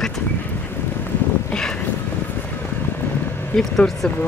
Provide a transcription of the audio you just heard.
И в Турции был.